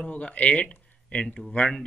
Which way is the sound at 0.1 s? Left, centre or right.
Left.